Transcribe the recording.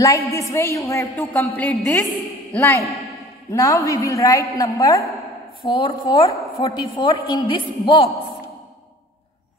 Like this way you have to complete this line. Now we will write number 4444 in this box.